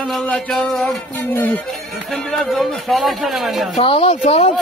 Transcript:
Alacağım. Sen biraz zorlu sağlam söylemen lazım. Sağlam sağlam.